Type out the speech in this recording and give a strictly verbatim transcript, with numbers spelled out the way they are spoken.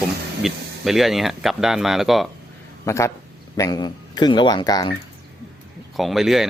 ผมบิดใบเลื่อยอย่างเงี้ยฮะกลับด้านมาแล้วก็ มาคัดแบ่งครึ่งระหว่างกลาง ของใบเลื่อย